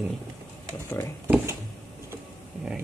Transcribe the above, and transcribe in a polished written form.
Ini baterai. Ya,